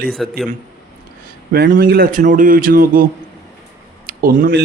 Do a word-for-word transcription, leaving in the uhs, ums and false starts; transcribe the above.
സത്യം? വേണമെങ്കിൽ അച്ഛനോട് ചോദിച്ചു നോക്കൂ. ഒന്നുമില്ല.